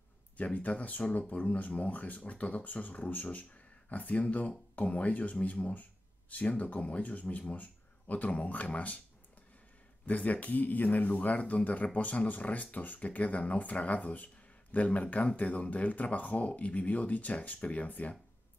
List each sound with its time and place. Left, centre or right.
0.4 s speech: left
10.0 s speech: left